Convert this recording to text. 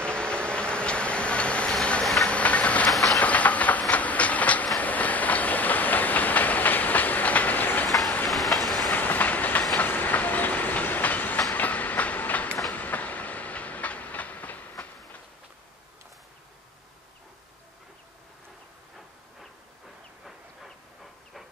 (no speech)